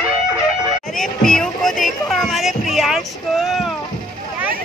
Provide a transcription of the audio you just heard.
अरे पीयू को देखो, हमारे प्रियांश को।